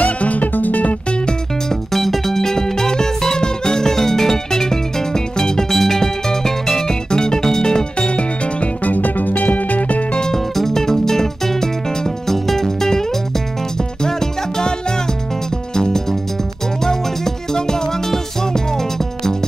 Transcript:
Pole sana Mary. Mary Dakala. Uma wuod gi Kidhongo wang' misungu.